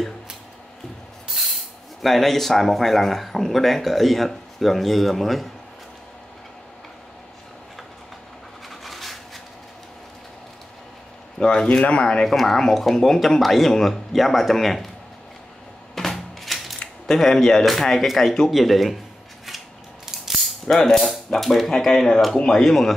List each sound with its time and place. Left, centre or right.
2.0 s speech: centre
8.6 s a sound: centre
11.3 s a man's voice: centre
12.3 s a man's voice: centre
15.9 s a sound: centre
17.0 s a man's voice: centre
20.6 s a man's voice: centre